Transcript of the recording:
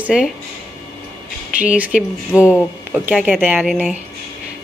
से ट्रीज़ के वो क्या कहते हैं यार इन्हें।